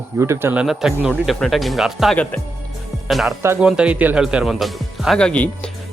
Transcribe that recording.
YouTube ಚಾನಲನ್ನು ತೆಗೆದು ನೋಡಿ, ಡೆಫಿನೆಟಾಗಿ ನಿಮ್ಗೆ ಅರ್ಥ ಆಗುತ್ತೆ. ನಾನು ಅರ್ಥ ಆಗುವಂಥ ರೀತಿಯಲ್ಲಿ ಹೇಳ್ತಾ ಇರುವಂಥದ್ದು. ಹಾಗಾಗಿ.